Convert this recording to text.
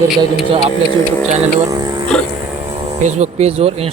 करीत आहे तुमचं आपल्याच यूट्यूब चॅनलवर, फेसबुक पेजवर.